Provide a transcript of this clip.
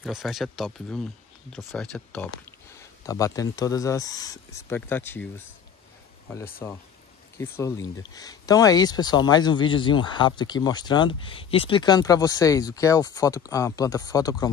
Hidrofert é top, viu? Hidrofert é top. Tá batendo todas as expectativas. Olha só, que flor linda. Então é isso, pessoal. Mais um videozinho rápido aqui mostrando e explicando para vocês o que é a planta fotocromática.